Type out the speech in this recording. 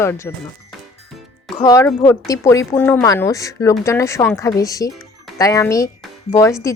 দেওয়ার জন্য। ঘর ভর্তি পরিপূর্ণ মানুষ, লোকজনের সংখ্যা বেশি, তাই আমি ভয়েস।